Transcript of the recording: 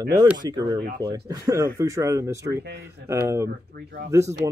Another secret rare replay, Fus Ronahda Mystery. This is one